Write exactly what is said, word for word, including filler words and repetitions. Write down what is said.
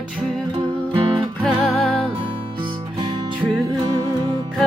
True colors, true.